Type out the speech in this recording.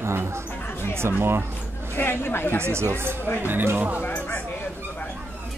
And some more pieces of animal.